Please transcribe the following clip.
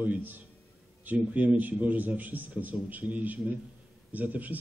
Ojcu, dziękujemy Ci, Boże, za wszystko, co uczyniliśmy i za te wszystkie.